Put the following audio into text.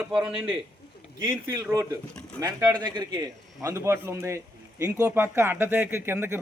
పురం నుండి greenfield road Mentada దగ్గరికి అందుబాటులో ఉంది. ఇంకో పక్క అడ్డతీగ కిందకి.